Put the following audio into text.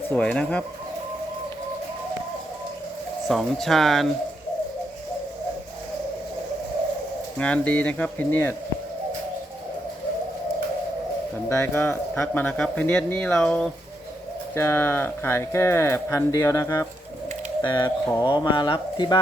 สวยนะครับ สองชาน งานดีนะครับเพเนียด สนใจก็ทักมานะครับเพเนียดนี้เรา จะขายแค่1,000นะครับ แต่ขอมารับที่บ้าน